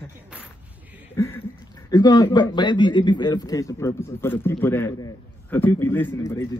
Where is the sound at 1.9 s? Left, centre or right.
Centre.